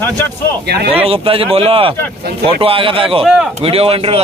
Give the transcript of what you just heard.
6600। बोलो गुप्ता जी बोलो, फोटो आएगा थाको, वीडियो बन रहा।